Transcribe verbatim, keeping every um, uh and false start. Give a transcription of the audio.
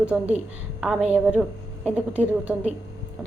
తిరుగుతోంది? ఆమె ఎవరు? ఎందుకు తిరుగుతోంది?